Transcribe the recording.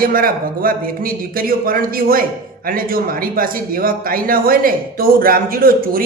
મારા ભગવા ભેખની દીકરીઓ પરણતી હોય અને જો મારી પાસે દેવા કાંઈ ના હોય ને તો હું રામજીડો ચોરી.